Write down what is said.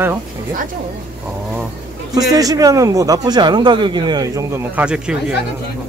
이게? 싸죠. 아, 풀셋이면은 뭐 나쁘지 않은 가격이네요. 이 정도면 가재 키우기에는.